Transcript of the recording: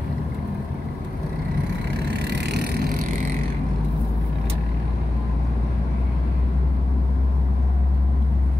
(no speech)